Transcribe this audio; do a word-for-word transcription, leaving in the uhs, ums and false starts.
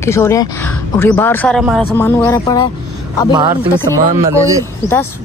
सो रहे हैं और ये बाहर सारा हमारा सामान वगैरह पड़ा है। अभी बाहर तो सामान ना ले। दस।